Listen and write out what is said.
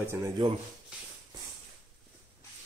Давайте найдем.